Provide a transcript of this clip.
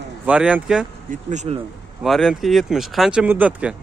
Variantga? 70 million. Variantga 70. Qancha muddatga?